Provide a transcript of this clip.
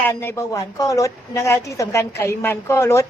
าลในเบาหวานก็ลดนะคะ ที่สำคัญไขมันก็ลด